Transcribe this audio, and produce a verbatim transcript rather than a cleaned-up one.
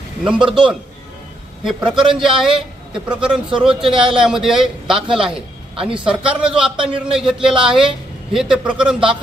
Number दोन, हे प्रकरण जे आहे ते प्रकरण सर्वोच्च न्यायालयामध्ये दाखल आहे आणि सरकारनं जो आता निर्णय घेतलेला आहे, हे ते प्रकरण दाखल.